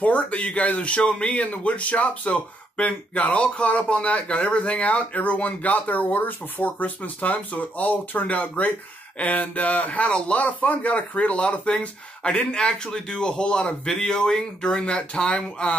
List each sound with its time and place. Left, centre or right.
0.0 s speech: left